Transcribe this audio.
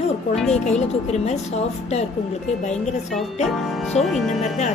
ஒரு குழந்தைய கையில் தூக்குற மாதிரி சாஃப்டாக இருக்கும் உங்களுக்கு, பயங்கர சாஃப்ட்டு. ஸோ இந்த மாதிரி தான்.